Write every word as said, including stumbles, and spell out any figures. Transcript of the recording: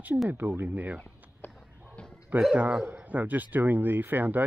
They're building there. But uh, they were just doing the foundation.